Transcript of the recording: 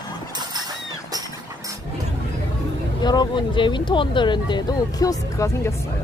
여러분, 이제 윈터 원더랜드에도 키오스크가 생겼어요.